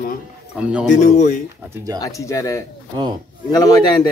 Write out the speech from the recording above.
An bɛ ɲɔgɔn bolo. Denni ko ye. A ti ja. A ti ja dɛ. Ngalamajan in dɛ.